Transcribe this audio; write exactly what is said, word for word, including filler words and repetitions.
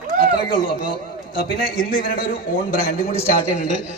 അത്രയൊക്കെ ഉള്ളൂ. അപ്പോൾ പിന്നെ ഇന്ന് ഇവരുടെ ഒരു ഓൺ ബ്രാൻഡും കൂടി സ്റ്റാർട്ട് ചെയ്യുന്നുണ്ട്.